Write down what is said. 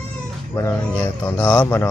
Npaj no yog tos ntag npaj no.